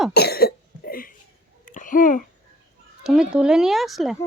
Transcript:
হ্যাঁ। তুমি তুলে নিয়ে আসলে?